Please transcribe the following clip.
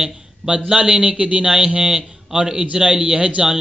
बदला लेने के दिन आए हैं और इजराइल यह जान।